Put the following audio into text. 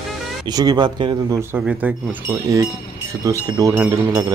Issue की बात करें तो दोस्तों अभी तक मुझको एक इशू तो उसके डोर हैंडल में लग रहा है।